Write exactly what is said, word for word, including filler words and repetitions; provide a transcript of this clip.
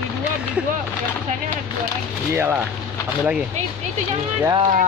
Beli dua, beli dua, gratisannya ada dua lagi. Iyalah, ambil lagi. Eh, itu jangan. Ya.